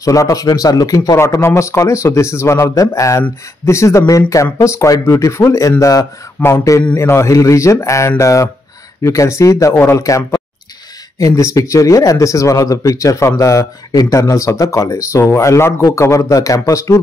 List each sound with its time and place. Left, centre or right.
0.0 s speech: left
1.4 s speech: left